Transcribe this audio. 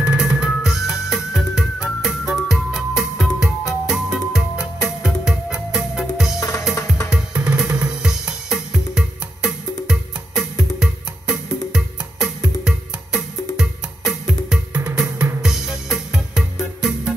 (no speech)